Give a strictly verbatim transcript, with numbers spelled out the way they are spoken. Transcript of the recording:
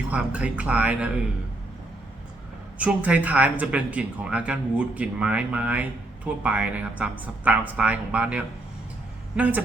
ความคล้ายๆนะเออ ช่วงท้ายๆมันจะเป็นกลิ่นของ agarwood กลิ่นไม้ไม้ทั่วไปนะครับ ตามตามสไตล์ของบ้านเนี่ย น่าจะ